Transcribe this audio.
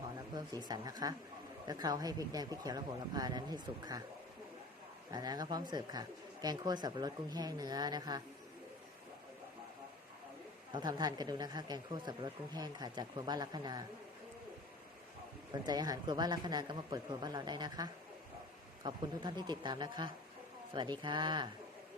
หอมและเพิ่มสีสันนะคะ แล้วเคล้าให้พริกแดงพริกเขียวและโหระพานั้นให้สุกค่ะ จากนั้นก็พร้อมเสิร์ฟค่ะ แกงคั่วสับปะรดกุ้งแห้งเนื้อนะคะ ลองทำทานกันดูนะคะ แกงคั่วสับปะรดกุ้งแห้งค่ะ จากครัวบ้านลัคนา สนใจอาหารครัวบ้านลัคนาก็มาเปิดครัวบ้านเราได้นะคะ ขอบคุณทุกท่านที่ติดตามนะคะ สวัสดีค่ะ